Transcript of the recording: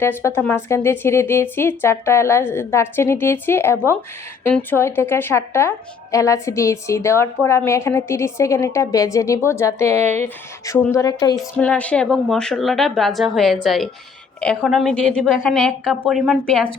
তেজপাতা মাঝখান দিয়ে ছিঁড়ে দিয়েছি, 4টা এলাচ দারচিনি দিয়েছি এবং 6 থেকে 7টা এলাচ দিয়েছি। দেওয়ার পর আমি এখানে 30 সেকেন্ড এটা ভেজে নিব, যাতে সুন্দর একটা স্মেল আসে এবং মশলাটা ভাজা হয়ে যায়। এখন আমি দিয়ে দিব এখানে 1 কাপ পরিমাণ পেঁয়াজ।